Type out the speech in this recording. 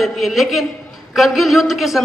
देती है। लेकिन करगिल युद्ध के समय।